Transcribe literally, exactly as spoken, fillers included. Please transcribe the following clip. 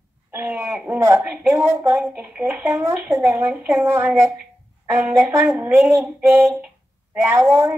And no, they were going to go somewhere, so they went somewhere and the, um, they found really big flower.